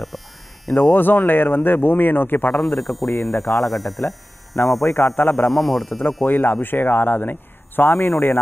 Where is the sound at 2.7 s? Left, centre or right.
Centre.